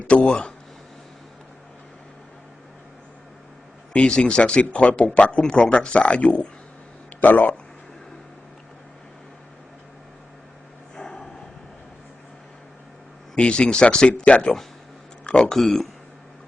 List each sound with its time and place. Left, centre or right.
0.0 s speech: left
3.9 s speech: left
7.2 s speech: left
10.9 s a sound: centre
13.3 s speech: left